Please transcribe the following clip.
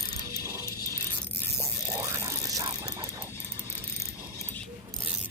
Sabar Mas Bro.